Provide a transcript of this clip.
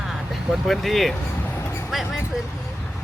คนพื้นที่ ไม่พื้นที่ค่ะ